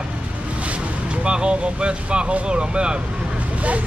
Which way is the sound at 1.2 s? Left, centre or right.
Right.